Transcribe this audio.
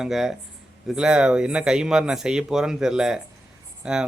இதுக்குள்ள என்ன கைமாறு நான் செய்ய போகிறேன்னு தெரில.